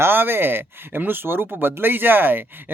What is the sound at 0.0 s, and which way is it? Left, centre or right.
Speech, right.